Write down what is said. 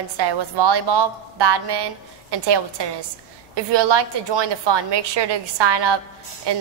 Wednesday with volleyball, badminton, and table tennis. If you would like to join the fun, make sure to sign up in.